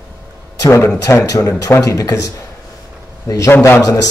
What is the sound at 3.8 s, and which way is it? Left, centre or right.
Speech, left.